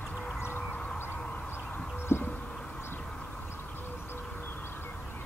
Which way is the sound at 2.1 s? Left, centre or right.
Left.